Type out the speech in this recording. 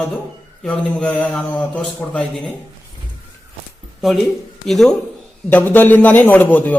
ಅದು ಇವಾಗ ನಿಮ್ಗೆ ನಾನು ತೋರಿಸ್ಕೊಡ್ತಾ ಇದ್ದೀನಿ ನೋಡಿ. ಇದು ಡಬ್ಬದಲ್ಲಿಂದಾನೇ ನೋಡ್ಬೋದು.